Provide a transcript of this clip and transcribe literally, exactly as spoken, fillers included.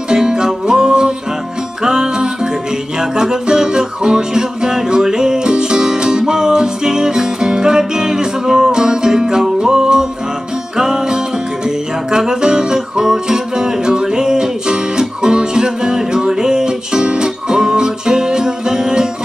Ты кого-то, как меня, когда-то хочешь вдаль улечь. Мостик, корабель снова ты кого-то, как меня, когда ты хочешь вдаль улечь, хочешь вдаль улечь, хочешь вдаль.